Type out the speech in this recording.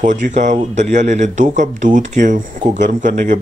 फौजी का दलिया ले लें। 2 कप दूध को गर्म करने के।